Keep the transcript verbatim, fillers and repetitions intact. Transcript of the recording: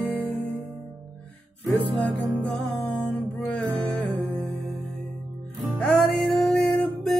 Feels like I'm gonna break. I need a little bit.